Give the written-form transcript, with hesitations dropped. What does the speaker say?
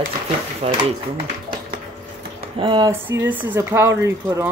That's a 55/8 woman. See, this is a powder you put on.